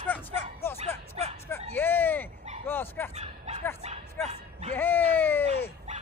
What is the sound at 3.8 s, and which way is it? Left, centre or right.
Bow-wow, right.